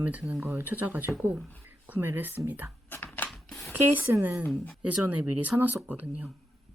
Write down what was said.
마음에 드는 걸 찾아가지고 구매를 했습니다. 케이스는 예전에 미리 사놨었거든요.